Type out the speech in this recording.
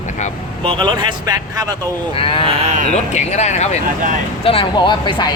นะครับ เหมาะกับรถแฮชแบ็ก5ประตู หรือรถเก๋งก็ได้นะครับเห็น ใช่ เจ้านายผมบอกว่าไปใส่